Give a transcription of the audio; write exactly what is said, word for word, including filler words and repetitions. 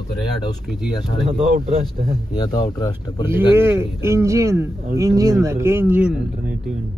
तो यार उसकी जी ऐसा तो आउटरेस्ट है। या तो आउटरेस्ट है पर ये इंजन इंजन है के इंजन। अल्टरनेटिव।